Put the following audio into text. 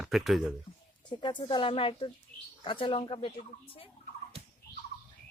Perfect হয়ে যাবে। ঠিক আছে, তাহলে আমি একটু কাঁচা লঙ্কা বেটে দিচ্ছি।